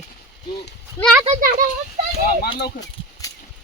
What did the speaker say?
तू. मी आता झाडावर. हा, मार लवकर.